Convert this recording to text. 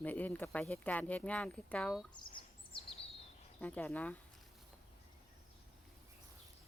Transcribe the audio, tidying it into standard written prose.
มื้ออื่นก็ไปเฮ็ดการเฮ็ดงานคือเก่า นะจ๊ะเนาะ